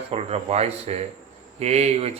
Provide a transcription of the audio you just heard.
சொல்கிற voice AI வச்சு.